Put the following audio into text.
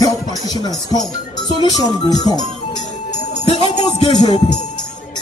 Health practitioners come, solution go come. They almost gave up.